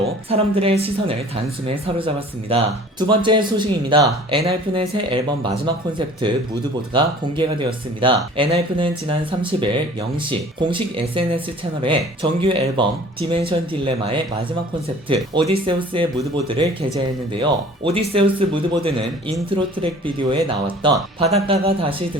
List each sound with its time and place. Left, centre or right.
0.0 s a woman's voice: centre
6.9 s speech: centre